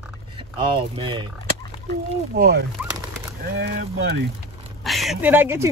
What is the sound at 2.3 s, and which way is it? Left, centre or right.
Speech, right.